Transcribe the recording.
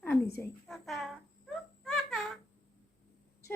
আমি যাই।